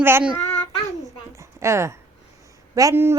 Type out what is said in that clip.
แว่น เออ แว่น